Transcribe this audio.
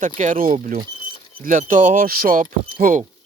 Таке роблю? Для того, щоб. Гоу.